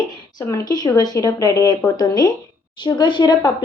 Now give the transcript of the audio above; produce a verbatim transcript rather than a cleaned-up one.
So మనకి sugar syrup ready అయిపోతుంది. Sugar syrup.